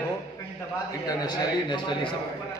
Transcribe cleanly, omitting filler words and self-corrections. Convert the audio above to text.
हो, internationally, nationally सब।